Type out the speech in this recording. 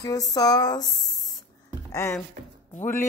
Sauce and bouillon.